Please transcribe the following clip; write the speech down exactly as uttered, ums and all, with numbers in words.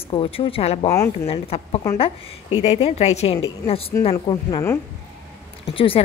చేసుకోవచ్చు, చాలా బాగుంటుందండి. తప్పకుండా ఇదైతే ట్రై చేయండి, నచ్చుతుంది అనుకుంటున్నాను. చూసారు.